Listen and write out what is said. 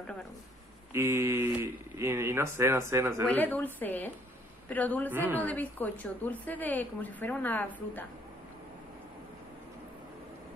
Probar uno. Y no sé, no sé, no sé. Huele dulce, ¿eh? Pero dulce no de bizcocho, dulce de como si fuera una fruta.